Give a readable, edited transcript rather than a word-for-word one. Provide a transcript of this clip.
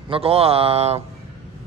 Nó có.